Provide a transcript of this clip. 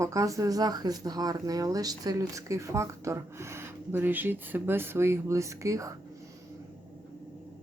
Показує захист гарний, але ж це людський фактор. Бережіть себе, своїх близьких.